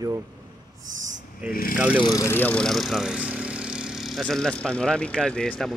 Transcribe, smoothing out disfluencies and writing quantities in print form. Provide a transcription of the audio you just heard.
El cable volvería a volar otra vez. Estas son las panorámicas de esta montaña.